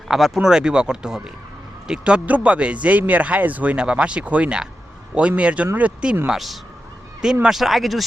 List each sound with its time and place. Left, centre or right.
0.1 s speech: centre
6.2 s speech: centre